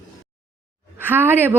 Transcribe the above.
হাড় এবং